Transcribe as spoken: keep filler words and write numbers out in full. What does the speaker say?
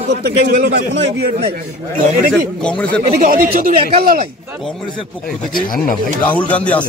করতে কেউ এলো না, কোনো এভিয়েট নাই। এটা কি কংগ্রেসের এটা কি অধীর চৌধুরী একার লড়াই? কংগ্রেসের পক্ষ থেকে রাহুল গান্ধী।